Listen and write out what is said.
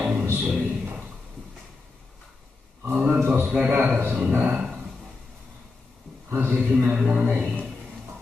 Onu söyleyeyim. Allah dostları arasında Hazreti Mevlana'yı.